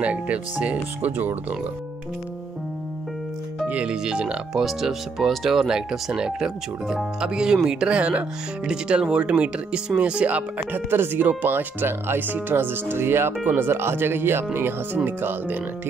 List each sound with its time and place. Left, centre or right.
0.0 s speech: centre
3.6 s speech: centre